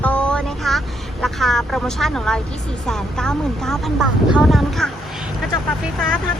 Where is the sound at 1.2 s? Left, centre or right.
Centre.